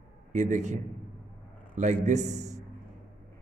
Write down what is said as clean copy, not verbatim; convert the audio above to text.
ये देखिए, like this.